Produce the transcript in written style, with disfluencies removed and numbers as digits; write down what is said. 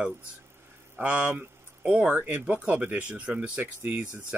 Or in book club editions from the 60s and